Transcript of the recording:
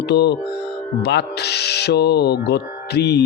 বাৎস্যগোত্রী।